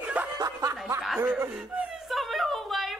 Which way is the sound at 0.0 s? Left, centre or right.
Centre.